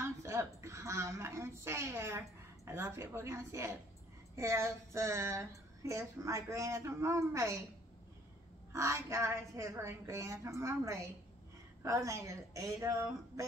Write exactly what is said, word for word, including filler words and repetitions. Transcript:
Thumbs up, comment, and share. I love people can see it. Here's uh, here's my Green Little Mermaid. Hi guys, here's my Green Little Mermaid. Her name is Ada.